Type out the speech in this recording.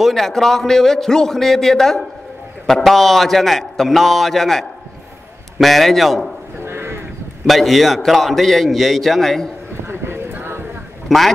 អ្នកក្រគ្នាវាឆ្លោះគ្នាទៀតទៅបន្តអញ្ចឹងតំណអញ្ចឹងមែនទេញោម? បែករៀងអាក្រក់បន្តិចឯងនិយាយអញ្ចឹងហី។ ម៉ែ។